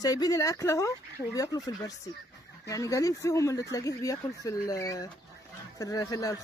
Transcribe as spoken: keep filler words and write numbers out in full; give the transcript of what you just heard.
سايبين الأكل اهو وبياكلوا في البرسيم، يعني قليل فيهم اللي تلاقيه بياكل في ال في ال في.